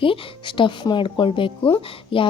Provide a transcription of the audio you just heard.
Stuff ಮಾಡ್ಕೊಳ್ಬೇಕು. ಯಾವ.